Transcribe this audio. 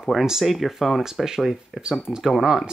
And save your phone, especially if something's going on.